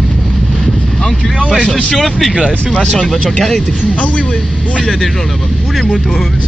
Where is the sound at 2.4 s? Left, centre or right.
Left.